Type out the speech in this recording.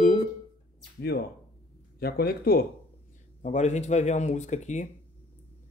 Viu, ó? Já conectou. Agora a gente vai ver a música aqui.